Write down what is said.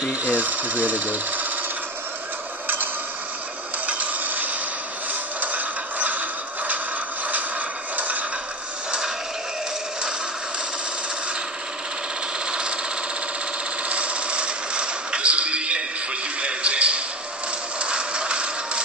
She is really good. This is the end for you heretics.